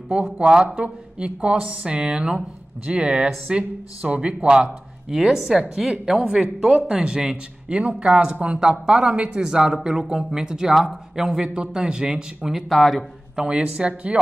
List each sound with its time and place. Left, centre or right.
0.4 s a woman's voice: centre
4.6 s speech: centre
11.4 s speech: centre
13.4 s a woman's voice: centre